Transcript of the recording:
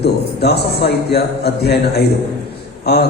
ಇದು ದಾಸ ಸಾಹಿತ್ಯ ಅಧ್ಯಯನ 5. ಆ.